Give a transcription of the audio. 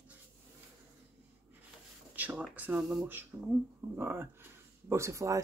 Chillaxing on the mushroom. I've got a butterfly